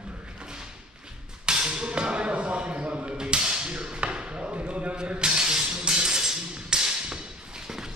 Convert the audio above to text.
They go down there Not the fucking ones that we have here. Well, they go down there.